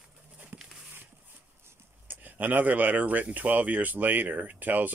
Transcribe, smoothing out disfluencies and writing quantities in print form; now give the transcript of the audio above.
Another letter written 12 years later tells